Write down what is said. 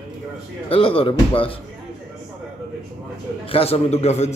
Έλα εδώ ρε, πού πας; Χάσαμε τον καφετζή.